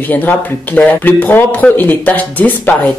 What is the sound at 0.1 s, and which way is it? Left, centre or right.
Speech, left.